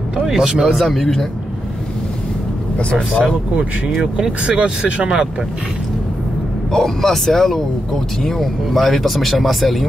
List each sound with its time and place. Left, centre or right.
0.3 s speech: centre
0.7 s speech: centre
4.0 s speech: right
6.7 s speech: centre